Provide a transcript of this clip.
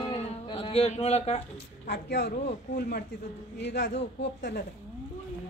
Gate ನೋಡಕ. ಅದಕ್ಕೆ ಅವರು ಕೂಲ್ ಮಾಡ್ತಿದ್ದದ್ದು. ಈಗ ಅದು ಕೋಪ್ತಲ್ಲದ.